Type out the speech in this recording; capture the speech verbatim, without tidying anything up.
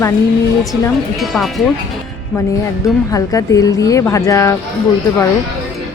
বানিয়ে নিয়ে গেছিলাম একটু পাঁপড়, মানে একদম হালকা তেল দিয়ে ভাজা বলতে পারো।